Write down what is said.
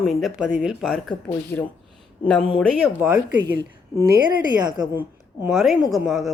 இந்த பதிவில் பார்க்க போகிறோம். நம்முடைய வாழ்க்கையில் நேரடியாகவும் மறைமுகமாகவும்.